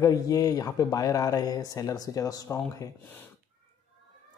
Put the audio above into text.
ये यहाँ पे बायर आ रहे हैं, सेलर से ज़्यादा स्ट्रॉन्ग है।